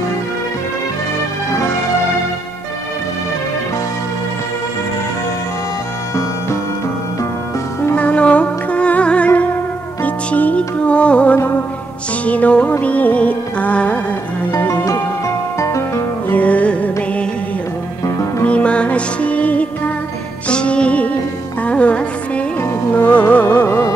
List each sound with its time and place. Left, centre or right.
7.9 s music: centre
14.7 s music: left
16.3 s music: centre
18.4 s music: centre